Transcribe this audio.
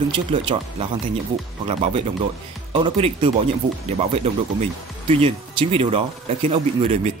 Đứng trước lựa chọn là hoàn thành nhiệm vụ hoặc là bảo vệ đồng đội, ông đã quyết định từ bỏ nhiệm vụ để bảo vệ đồng đội của mình. Tuy nhiên, chính vì điều đó đã khiến ông bị người đời miệt.